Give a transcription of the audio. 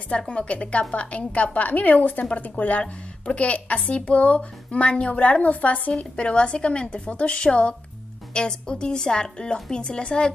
Estar como que de capa en capa. A mí me gusta en particular porque así puedo maniobrar más fácil, pero básicamente Photoshop es utilizar los pinceles adecuados.